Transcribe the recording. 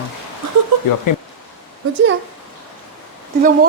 ပြီးတော့ဖင် မကြည့်ဒီလိုမိုး။